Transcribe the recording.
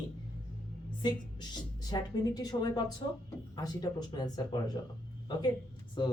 60 মিনিটই সময় পাচ্ছ 80টা প্রশ্ন অ্যান্সার করার জন্য। ওকে, সো।